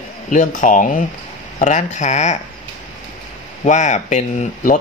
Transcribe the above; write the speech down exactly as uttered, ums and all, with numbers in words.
เรื่องของ ร้านค้า ว่าเป็นรถ